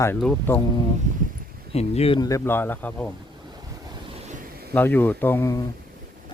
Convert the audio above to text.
ถ่ายรูปตรง หินยื่นเรียบร้อยแล้วครับผม เราอยู่ตรง